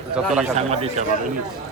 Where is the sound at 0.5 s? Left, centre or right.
Centre.